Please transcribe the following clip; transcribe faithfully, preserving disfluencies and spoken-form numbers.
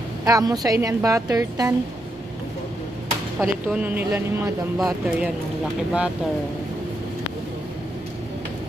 Amo sa ini ang butter tan. Palitono nila ni Madam butter yan, ang lucky butter.